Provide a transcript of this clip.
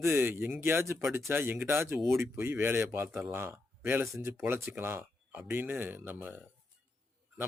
எங்கேயாச்சும் படித்தா எங்கிட்டாச்சும் ஓடி போய் வேலையை பார்த்துடலாம், வேலை செஞ்சு பொழைச்சிக்கலாம் அப்படின்னு நம்ம.